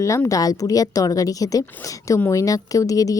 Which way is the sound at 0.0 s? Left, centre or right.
Left.